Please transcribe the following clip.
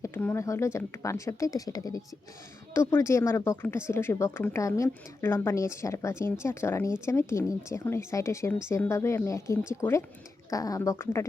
একটু মনে হলো যে আমি একটু পান শেপ দিই, তো সেটা দিয়ে দিচ্ছি। তো উপরে যে আমার বক্রমটা ছিল সেই বক্রমটা আমি লম্বা নিয়েছি 5.5 ইঞ্চি আর চড়া নিয়েছি আমি 3 ইঞ্চি। এখন এই সাইডে সেমভাবে আমি 1 ইঞ্চি করে বক্রমটা।